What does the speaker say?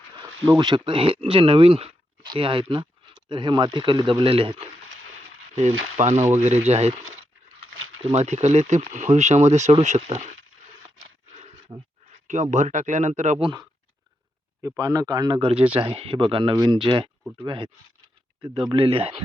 बघू शकता, हे जे नवीन हे आहेत ना, तर हे मातीखाली दबलेले आहेत. हे पानं वगैरे जे आहेत ते मातीखाली, ते भविष्यामध्ये सडू शकतात किंवा भर टाकल्यानंतर आपण हे पानं काढणं गरजेचं आहे. हे बघा, नवीन जे फुटवे आहेत ते दबलेले आहेत.